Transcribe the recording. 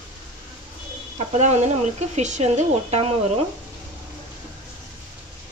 அப்போ தான் வந்து நம்மளுக்கு ஃபிஷ் வந்து ஒட்டாமல் வரும்.